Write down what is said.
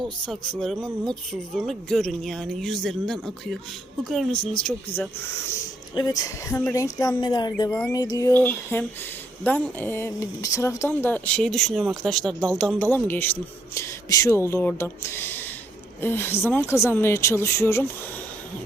Saksılarımın mutsuzluğunu görün yani, yüzlerinden akıyor. Bakar mısınız, çok güzel. Evet, hem renklenmeler devam ediyor hem ben bir taraftan da şeyi düşünüyorum arkadaşlar, daldan dala mı geçtim? Bir şey oldu orada. Zaman kazanmaya çalışıyorum.